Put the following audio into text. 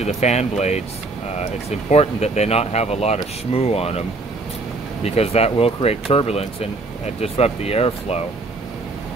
The fan blades, it's important that they not have a lot of shmoo on them, because that will create turbulence and disrupt the airflow.